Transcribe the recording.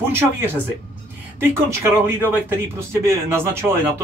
Punčový řezy. Teď škarohlídové, který prostě by naznačovali na to,